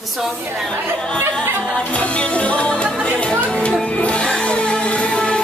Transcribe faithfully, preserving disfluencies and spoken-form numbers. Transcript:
The song came out.